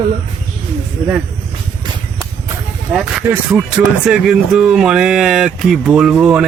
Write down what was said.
Shoot চলছে, কিন্তু মানে কি বলবো, মানে।